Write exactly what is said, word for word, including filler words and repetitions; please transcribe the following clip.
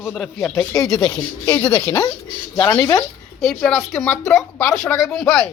বন্ধুরা পেয়ারটা এই যে দেখেন, এই যে দেখেন, হ্যাঁ, যারা নেবেন এই পেয়ার আজকে মাত্র বারোশো টাকায় বোম্বাই।